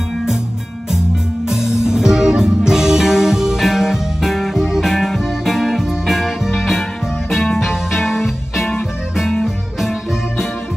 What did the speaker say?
(no speech)